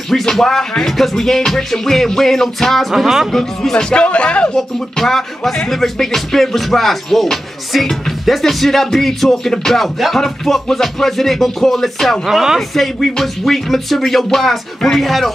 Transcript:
Reason why? Cause we ain't rich and we ain't wearing no ties. But it's so good cause we some Let's go, walking with pride. Watch these lyrics make the spirits rise. Whoa, see, that's the shit I be talking about. How the fuck was our president gonna call us out? They say we was weak material wise when we had a